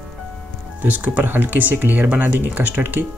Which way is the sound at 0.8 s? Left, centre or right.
Right.